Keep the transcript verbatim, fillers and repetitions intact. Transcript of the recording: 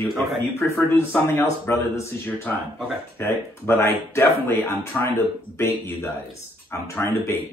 Okay. If you prefer to do something else, brother, this is your time. Okay. Okay? But I definitely, I'm trying to bait you guys. I'm trying to bait.